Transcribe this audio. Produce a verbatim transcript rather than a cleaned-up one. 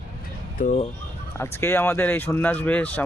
তো আজকেই আমাদের এই সন্ন্যাস বেশ।